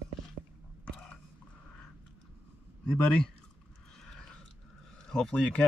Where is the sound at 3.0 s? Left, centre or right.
Centre.